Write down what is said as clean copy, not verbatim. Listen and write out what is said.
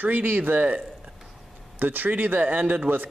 The treaty that ended with